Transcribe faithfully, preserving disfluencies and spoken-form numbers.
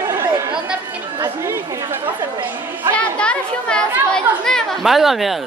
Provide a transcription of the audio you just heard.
Você adora filmar as coisas, né, Marcos? Mais ou menos.